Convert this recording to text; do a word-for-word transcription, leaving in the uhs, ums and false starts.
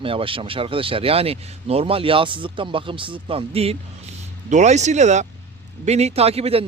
Başlamış arkadaşlar. Yani normal yağsızlıktan, bakımsızlıktan değil. Dolayısıyla da beni takip eden